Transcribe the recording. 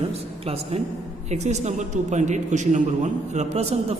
Class 9, exercise number 2.8, question number 1. Represent the